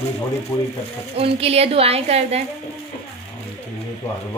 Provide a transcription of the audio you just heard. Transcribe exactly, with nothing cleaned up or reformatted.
थोड़ी पूरी कर सकते। उनके लिए दुआएं कर दें। हाँ, उनके लिए तो हर।